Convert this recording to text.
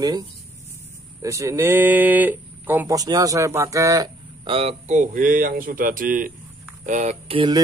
Di sini komposnya saya pakai kohe yang sudah digiling.